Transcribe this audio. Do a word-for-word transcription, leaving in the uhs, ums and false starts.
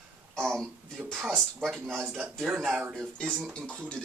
Um, the oppressed recognize that their narrative isn't included.